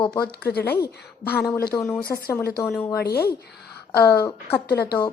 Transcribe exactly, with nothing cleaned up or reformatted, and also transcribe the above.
కోపోద్గృతుడై బాణములతోనూ శస్త్రములతోనూ వడియై కత్తులతో.